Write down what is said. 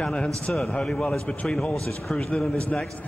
Shanahan's turn. Holywell is between horses. Cruz Linen is next.